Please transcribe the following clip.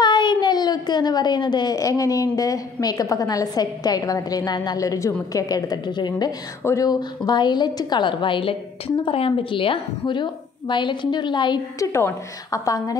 Final look എന്ന് പറയുന്നത് എങ്ങനെയുണ്ട്? മേക്കപ്പൊക്കെ നല്ല സെറ്റായിട്ട് വന്നിട്ടില്ലേ? ഞാൻ നല്ലൊരു ജുമുക്കിയൊക്കെ എടുത്തിട്ടുണ്ട്. ഒരു violet colour, violet എന്ന് പറയാൻ പറ്റില്ല, ഒരു വയലറ്റിന്റെ ഒരു ലൈറ്റ് ടോൺ. അപ്പം അങ്ങനെ.